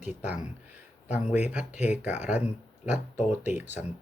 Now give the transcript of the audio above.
Taṃ ve bhaddekarattoti